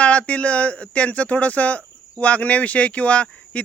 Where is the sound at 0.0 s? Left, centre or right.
Left.